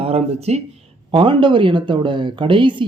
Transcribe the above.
ஆரம்பித்து பாண்டவர் இனத்தோட கடைசி